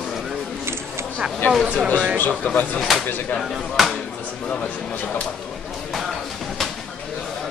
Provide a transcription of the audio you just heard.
Jak chce uderzyć w brzuch, to bardzo nisko bierze gardę. Zasymulować, że może kopa.